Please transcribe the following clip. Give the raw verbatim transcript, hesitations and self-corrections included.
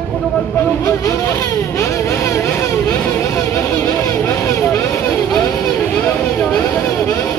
On aura le ballon.